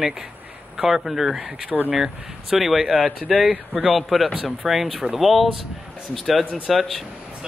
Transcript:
Carpenter extraordinaire. So anyway, today we're going to put up some frames for the walls, some studs and such.